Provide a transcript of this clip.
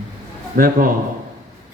แล้วก็